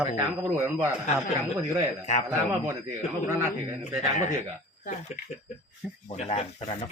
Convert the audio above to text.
ไปกลางก็บ่รู้แล้วมันบ่ล่ะ ครับ กลางก็บ่ถือเลยล่ะ ครับ ล่างมาบนถือมาบนล่างถือไปกลางบ่ถืออะ จ้ะ บนล่างเท่านั้นเนาะ